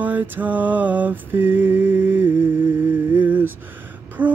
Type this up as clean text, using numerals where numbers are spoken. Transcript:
Our fears.